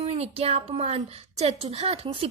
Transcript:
ยูนิคยาวประมาณ 7.5 ถึง